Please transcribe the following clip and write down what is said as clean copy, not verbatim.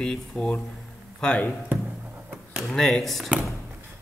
3 4 5. So next.